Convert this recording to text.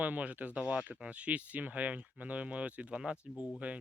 Можете здавати там 6-7 гривень. В минулому році 12 був гривень.